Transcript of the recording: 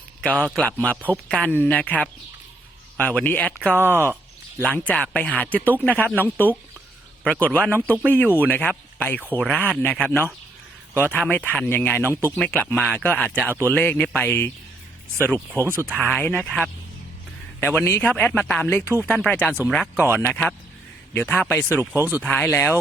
ก็กลับมาพบกันนะครับ วันนี้แอดก็หลังจากไปหาเจ๊ตุ๊กนะครับ น้องตุ๊ก ปรากฏว่าน้องตุ๊กไม่อยู่นะครับ ไปโคราชนะครับเนาะ ก็ถ้าไม่ทันยังไงน้องตุ๊กไม่กลับมา ก็อาจจะเอาตัวเลขนี้ไป สรุปโค้งสุดท้ายนะครับ แต่วันนี้ครับแอดมาตามเลขธูปท่านพระอาจารย์สมรักก่อนนะครับ เดี๋ยวถ้าไปสรุปโค้งสุดท้ายแล้ว